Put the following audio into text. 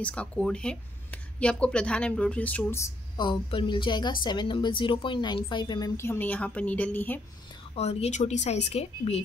इसका कोड है। ये आपको प्रधान एम्ब्रॉयडरी स्टोर्स पर मिल जाएगा। 7 नंबर 0.95 mm की हमने यहाँ पर नीडल ली है और ये छोटी साइज़ के बीड्स।